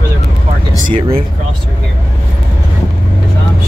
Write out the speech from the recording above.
You see it, Riv? Across through here.